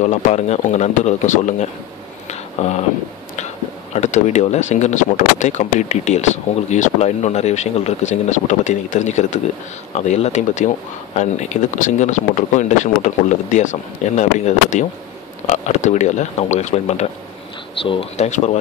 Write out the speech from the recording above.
வீடியோலாம் பாருங்கள், உங்கள் நண்பர்களுக்கும் சொல்லுங்கள். அடுத்த வீடியோவில் சிங்கர்னஸ் மோட்டரை பற்றி கம்ப்ளீட் டீட்டெயில்ஸ் உங்களுக்கு யூஸ்ஃபுல்லாக இன்னும் நிறைய விஷயங்கள் இருக்குது சிங்கர்னஸ் மோட்டரை பற்றி நீங்கள் தெரிஞ்சுக்கிறதுக்கு, அதை எல்லாத்தையும் பற்றியும் அண்ட் இதுக்கு சிங்கர்னஸ் மோட்டருக்கும் இண்டக்ஷன் மோட்டருக்கும் உள்ள வித்தியாசம் என்ன அப்படிங்கிறத பற்றியும் அடுத்த வீடியோவில் நான் உங்களுக்கு எக்ஸ்பிளைன் பண்ணுறேன். So thanks for வாட்சிங்.